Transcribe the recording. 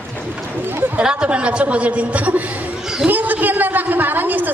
रातो पेनलाई चोक खोजेर दिनु त। मेरो त पेनलाई राख्ने भाँडा नि यस्तो।